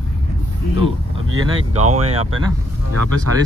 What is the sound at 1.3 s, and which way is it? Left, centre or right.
Speech, right.